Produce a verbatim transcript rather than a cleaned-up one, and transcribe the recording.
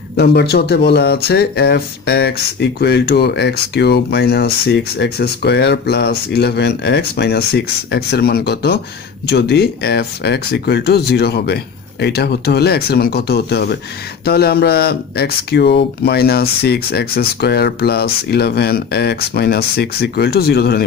Number চতে বলা আছে f x equal to x cube minus six x square plus eleven x minus six, এক্সের মান কত যদি f x equal to zero হবে? এইটা হতে হলে এক্সের মান কত হতে হবে? তাহলে আমরা x cube minus six x square plus eleven x minus six equal to zero ধরে নিব।